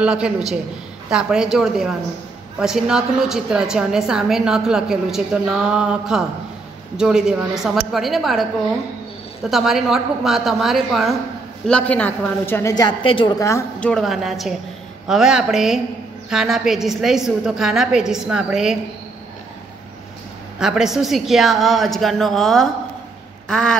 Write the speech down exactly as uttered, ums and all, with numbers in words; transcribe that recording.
લખેલું છે, તો આપણે જોડ દેવાનું. પછી નખનું ચિત્ર છે અને સામે નખ લખેલું છે, તો નખ જોડી દેવાનું. સમજ પડી ને બાળકો? તો તમારી નોટબુકમાં તમારે પણ લખી નાખવાનું છે અને જાતે જોડકા જોડવાના છે. હવે આપણે ખાના પેજીસ લઈશું. તો ખાના પેજીસમાં આપણે આપણે શું શીખ્યા? અ અજગરનો અ, આ.